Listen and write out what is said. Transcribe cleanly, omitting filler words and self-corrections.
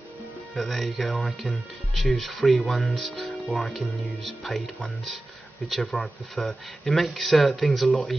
But there you go, I can choose free ones or I can use paid ones, whichever I prefer. It makes things a lot